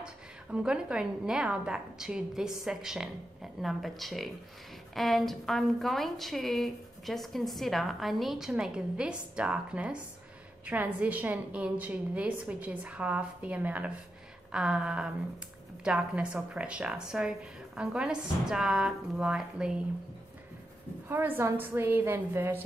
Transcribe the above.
I'm going to go now back to this section at number 2, and I'm going to just consider I need to make this darkness transition into this, which is half the amount of darkness or pressure. So I'm going to start lightly, horizontally, then vertically.